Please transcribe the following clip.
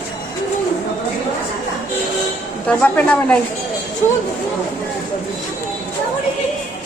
তোর বাপের নামে নাই।